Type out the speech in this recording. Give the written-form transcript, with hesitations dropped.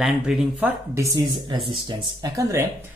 Plant breeding for disease resistance. ಯಾಕಂದ್ರೆ